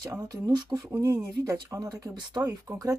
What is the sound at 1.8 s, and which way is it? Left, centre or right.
Speech, right.